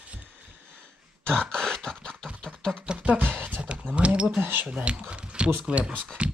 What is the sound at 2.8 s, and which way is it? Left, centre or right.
Speech, right.